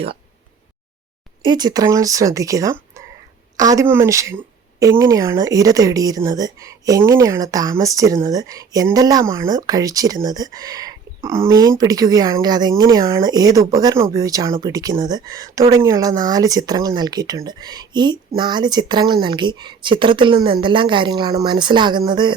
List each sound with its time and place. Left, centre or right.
1.5 s speech: centre